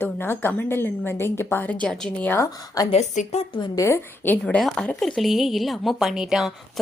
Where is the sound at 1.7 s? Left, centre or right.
Centre.